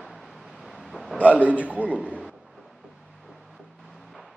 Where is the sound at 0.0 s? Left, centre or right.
Centre.